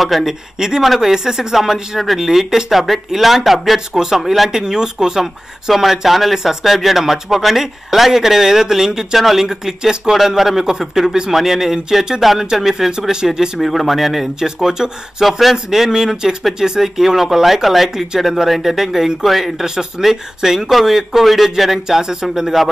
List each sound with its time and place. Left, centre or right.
0.0 s speech: centre
3.9 s speech: centre
4.2 s speech: centre
4.5 s speech: centre
13.1 s speech: centre
13.6 s speech: centre
14.4 s speech: centre
15.2 s speech: centre
19.6 s speech: centre
21.8 s speech: centre